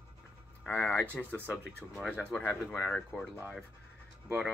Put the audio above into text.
I changed the subject too much. That's what happens when I record live. But